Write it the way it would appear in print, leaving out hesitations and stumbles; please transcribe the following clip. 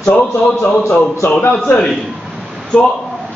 走走走走走到这里，说。